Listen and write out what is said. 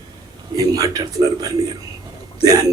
ఏం మాట్లాడుతున్నారు భరణి గారు? నేను.